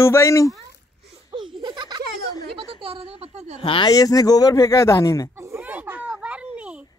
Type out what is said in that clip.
डूबा ही नहीं। हाँ, ये इसने गोबर फेंका है धानी ने। गोबर नहीं।